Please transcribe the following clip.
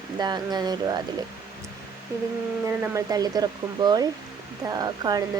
ഇതാ അങ്ങനെ ഒരു വാതിൽ. ഇതിങ്ങനെ നമ്മൾ തള്ളി തുറക്കുമ്പോൾ ഇതാ കാണുന്ന.